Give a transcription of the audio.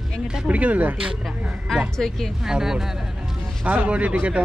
പിടിക്കുന്നില്ലേ? 6 കോടി ടിക്കറ്റ്.